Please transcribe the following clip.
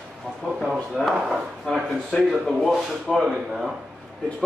I'll put those there, and I can see that the water's boiling now. It's